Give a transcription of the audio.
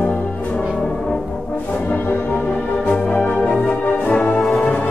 (no speech)